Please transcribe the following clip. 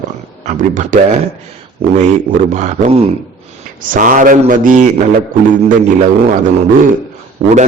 அப்படிப்பட்ட உமை ஒரு பாகம். சாரல் மதி நல்ல குளிர்ந்த நிலவும் அதனோடு உடன்.